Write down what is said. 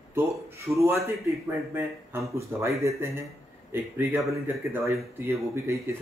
तो शुरुआती ट्रीटमेंट में हम कुछ दवाई देते हैं। एक प्रीगैबलिन करके दवाई होती है, वो भी कई केसेस।